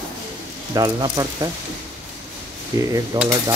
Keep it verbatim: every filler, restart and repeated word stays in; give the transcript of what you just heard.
डालना पड़ता है। ये एक डॉलर डाल।